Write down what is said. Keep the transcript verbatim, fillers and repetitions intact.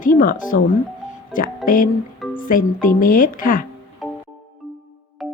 ที่เหมาะสมจะเป็นเซนติเมตรค่ะ